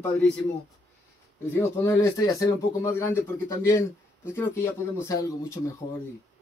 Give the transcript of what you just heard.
Padrísimo. Decidimos ponerle este y hacerlo un poco más grande porque también, pues creo que ya podemos hacer algo mucho mejor y